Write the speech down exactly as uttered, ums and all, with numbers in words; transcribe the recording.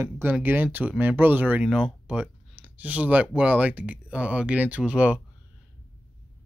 Gonna get into it, man. Brothers already know, but this is like what I like to get, uh, get into as well.